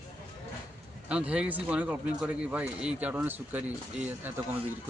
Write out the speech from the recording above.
এখন দেখা গেছি অনেক কমপ্লেন করে কি ভাই এই কার্টনের সুকারি এই এত কমে বিক্রি।